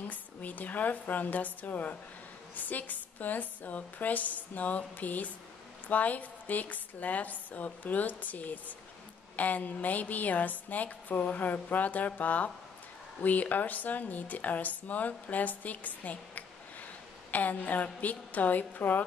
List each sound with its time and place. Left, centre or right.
0.1 s speech: left